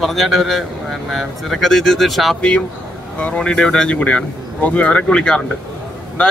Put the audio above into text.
പറഞ്ഞായിട്ട് അവര് പിന്നെ തിരക്കഥ ഇത് ഷാഫിയും റോണി ഡേവിഡ് രാജും കൂടിയാണ്. റോബി അവരൊക്കെ വിളിക്കാറുണ്ട്.